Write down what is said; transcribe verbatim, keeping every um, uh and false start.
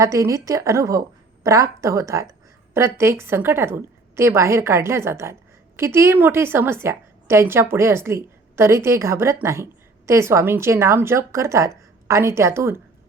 ते नित्य अनुभव प्राप्त होतात. प्रत्येक संकटातून ते बाहेर काढल्या जातात. कितीही मोठी समस्या त्यांच्या पुढे असली तरी ते घाबरत नाही. ते स्वामींचे नाम जप करतात आणि त्यातून.